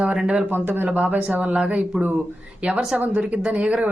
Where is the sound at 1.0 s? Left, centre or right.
Right.